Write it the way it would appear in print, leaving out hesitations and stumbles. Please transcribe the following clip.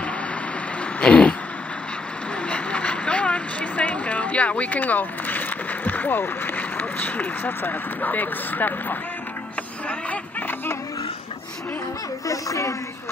Go on, she's saying go. Yeah, we can go. Whoa. Oh, jeez, that's a big step up.